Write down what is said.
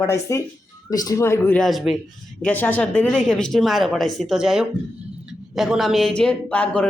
পাঠাইছি, বৃষ্টির মায় ঘুরে আসবে। গ্যাসে আসার দেরি দেখে বৃষ্টির মায়েরও পাঠাইছি। তো যাই হোক, এখন আমি এই যে পাকঘরের।